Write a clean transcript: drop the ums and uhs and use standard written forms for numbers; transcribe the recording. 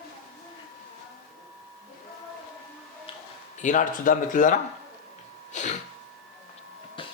ఈనాడు చూద్దాం మిత్రులారా.